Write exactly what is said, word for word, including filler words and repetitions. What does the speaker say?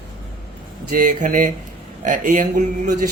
যে এখানে এই অ্যাঙ্গুলগুলো যে।